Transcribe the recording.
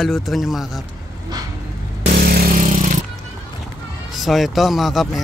Luto niyo mga kap. So ito mga kap,